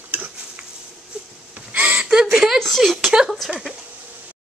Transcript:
The banshee killed her.